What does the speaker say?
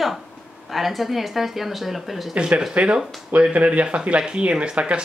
Arantxa tiene que estar estirándose de los pelos. El tercero puede tener ya fácil aquí en esta casa.